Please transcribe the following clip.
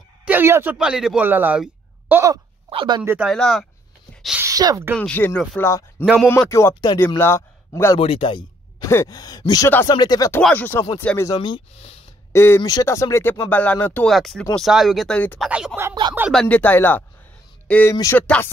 Theriel sot pale de Paul la la wi. Oh oh, m pral ban detay la. Chèf gang G9 la, nan moman ke w ap tande m la, m pral ba w detay. Misye ta sanble te fè 3 jou san fwontyè mezanmi. E misye ta sanble te pran bal la nan toraks li konsa, yo gentan rete bagay yo, m pral ban detay la. E misye ta.